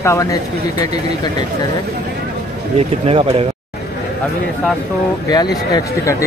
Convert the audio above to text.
57 HP की category का tractor है। ये कितने का पड़ेगा? अभी ये 742 HP का।